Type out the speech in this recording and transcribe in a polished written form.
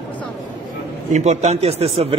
Important este să vrei.